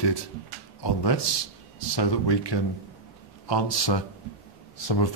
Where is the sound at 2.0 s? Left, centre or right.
Left.